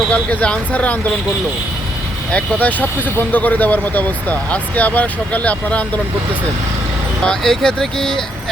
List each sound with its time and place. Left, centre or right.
0.1 s speech: centre
2.3 s speech: centre
7.3 s speech: centre